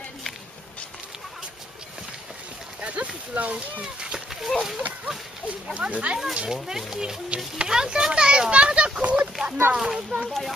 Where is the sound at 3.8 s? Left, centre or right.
Centre.